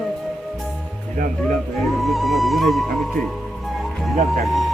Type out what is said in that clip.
দিলাম দিলাম তো, এই তোমার দুজনে এই যে স্বামী স্ত্রী দিলাম চাকরি।